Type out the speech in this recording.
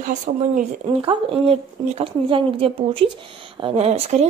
Особо никак нельзя нигде получить. Скорее.